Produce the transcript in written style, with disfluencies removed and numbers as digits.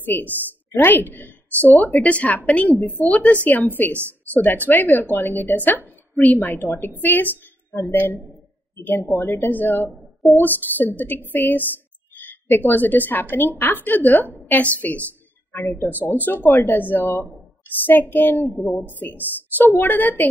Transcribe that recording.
Phase, right? So it is happening before this M phase. So that's why we are calling it as a premitotic phase, and then we can call it as a post-synthetic phase because it is happening after the S phase, and it is also called as a second growth phase. So what are the things?